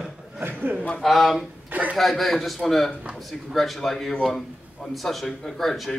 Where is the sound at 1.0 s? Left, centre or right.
Centre.